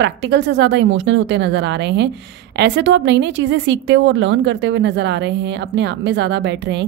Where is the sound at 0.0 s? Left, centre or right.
Right.